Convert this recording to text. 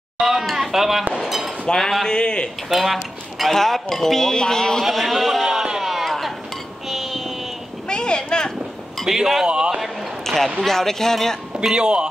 เติมมา วางดิ เติมมา Happy New Year ไม่เห็นน่ะ วิดีโอเหรอ แขนกูยาวได้แค่เนี้ย วิดีโอเหรอ?